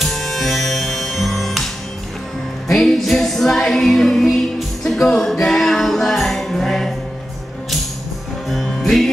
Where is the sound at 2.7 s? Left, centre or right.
Centre.